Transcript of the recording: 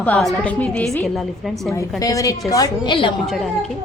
హాస్పిటల్కి తీసుకెళ్ళాలి ఫ్రెండ్స్, ఎందుకంటే స్టిచెస్ చూపించడానికి.